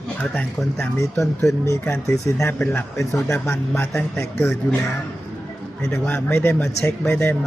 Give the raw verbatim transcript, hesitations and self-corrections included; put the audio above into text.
เราต่างคนต่างมีต้นทุนมีการถือศีลห้าเป็นหลักเป็นโสดาบันมาตั้งแต่เกิดอยู่แล้ว เพียงแต่ว่าไม่ได้มาเช็คไม่ได้มา